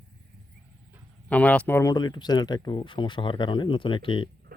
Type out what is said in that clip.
আমার আসমাউল মন্ডল ইউটিউব চ্যানেলটা একটু সমস্যা হওয়ার কারণে নতুন একটি